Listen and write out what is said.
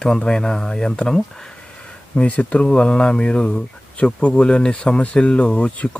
శక్తివంతమైన యంత్రము. మీ శత్రువు వలన మీరు చెప్పుకోలేని సమస్యల్లో చిక్కు.